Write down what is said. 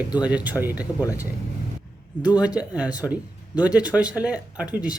2006 এটাকে বলা যায়। 2006 সালে 8ই ডিসেম্বর।